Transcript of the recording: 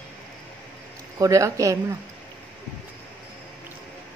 Cô để ớt cho em nữa.